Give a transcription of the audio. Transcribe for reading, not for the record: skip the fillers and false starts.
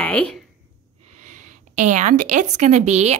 And it's going to be